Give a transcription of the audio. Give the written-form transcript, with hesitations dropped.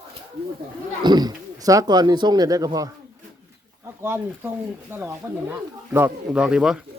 สากรนี่ส่งเน็ตได้ก็พอ เมื่อก่อนส่งตลอดก็นี่นะ ดอกดีบ่?